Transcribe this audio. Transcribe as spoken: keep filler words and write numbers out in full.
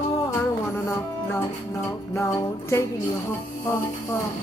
I don't wanna know, no, no, no. Taking you home, home, home.